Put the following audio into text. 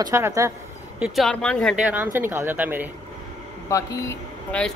अच्छा रहता है, ये 4-5 घंटे आराम से निकाल जाता है मेरे। बाकी।